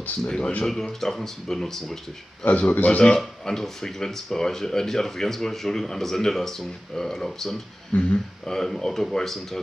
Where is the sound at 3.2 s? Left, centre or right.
Centre.